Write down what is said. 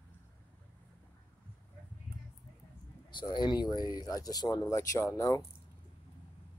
So anyways, I just want to let y'all know.